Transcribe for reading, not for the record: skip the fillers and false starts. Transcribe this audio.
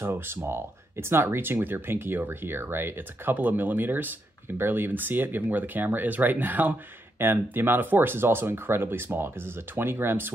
So small. It's not reaching with your pinky over here, right? It's a couple of millimeters. You can barely even see it given where the camera is right now. And the amount of force is also incredibly small because it's a 20-gram